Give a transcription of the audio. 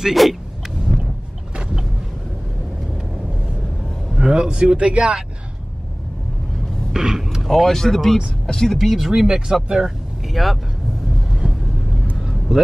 See. Well, let's see what they got. Oh, I see the Biebs. I see the Biebs remix up there. Yep. Well,